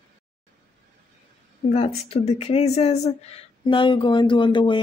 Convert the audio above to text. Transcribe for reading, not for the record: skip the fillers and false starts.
That's 2 decreases. Now you go and do all the way.